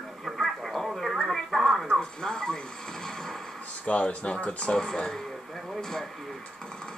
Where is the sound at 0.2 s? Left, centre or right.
Centre.